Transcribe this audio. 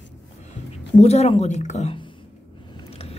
모자란 거니까.